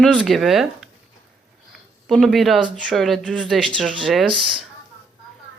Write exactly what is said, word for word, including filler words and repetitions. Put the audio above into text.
Gördüğünüz gibi bunu biraz şöyle düzleştireceğiz.